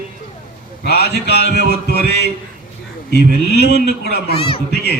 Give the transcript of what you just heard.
ರಾಜಕಾಲುವೆ ಒತ್ತುವರಿ, ಇವೆಲ್ಲವನ್ನು ಕೂಡ ಮಾಡೋದ್ರ ಜೊತೆಗೆ.